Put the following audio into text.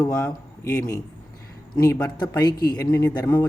ఏమి? నీ భర్త పైకి ఎన్నెన్ని ధర్మవచనాలు.